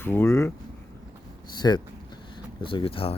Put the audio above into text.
둘, 셋. 그래서 이게 다.